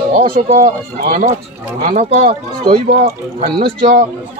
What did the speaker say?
অশোক মানক চৈব ধান্যশ্চ।